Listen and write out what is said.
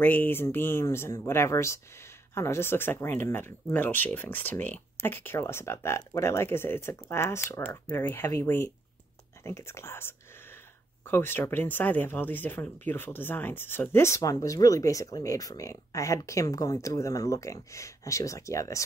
Rays and beams and whatevers. I don't know, it just looks like random metal shavings to me. I could care less about that. What I like is that it's a glass or very heavyweight, I think it's glass, coaster, but inside they have all these different beautiful designs. So this one was really basically made for me. I had Kim going through them and looking, and she was like, yeah, this